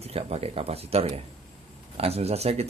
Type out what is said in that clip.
Tidak pakai kapasitor ya. Langsung saja kita.